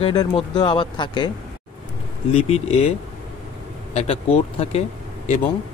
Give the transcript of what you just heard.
মধ্যে আবার থাকে লিপিড এ, একটা কোর থাকে এবং